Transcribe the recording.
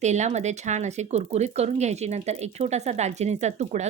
तेलामध्ये छान असे कुरकुरीत करून घ्यायची. नंतर एक छोटासा दालचिनीचा तुकडा.